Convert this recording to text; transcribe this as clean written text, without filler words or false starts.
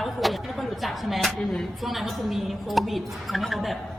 ก็คือยังไม่ค่อยรู้จักใช่ไหม อือหือ ช่วงนั้นก็คือมีโควิดทำให้เขาแบบ